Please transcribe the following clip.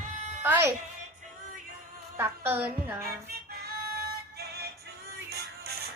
เฮ้ย ตักเกินนี่นะ